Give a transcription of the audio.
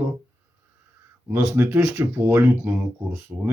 У нас не то, що по валютному курсу, вони